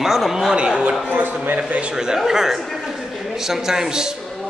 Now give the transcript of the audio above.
Amount of money it would cost to manufacture that part, sometimes.